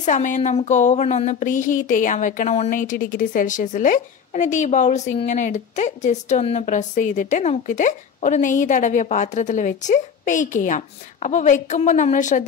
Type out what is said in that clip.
സമയം നമുക്ക് ഓവൺ ഒന്ന് പ്രീ ഹീറ്റ് ചെയ്യാൻ വെക്കണം 180 ഡിഗ്രി സെൽഷ്യസിൽ. എന്നിട്ട് ഈ ബൗൾസ് ഇങ്ങനെ എടുത്ത് ജസ്റ്റ് ഒന്ന് പ്രസ് ചെയ്തിട്ട് നമുക്കിത് ഒരു നെയ്യ് തടവിയ പാത്രത്തിൽ വെച്ച് ബേക്ക് ചെയ്യാം. അപ്പോൾ വെക്കുമ്പോൾ നമ്മൾ